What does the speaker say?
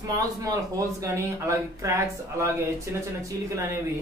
Small small holes కానీ అలాగే cracks అలాగే చిన్న చిన్న చీలికలు అనేవి.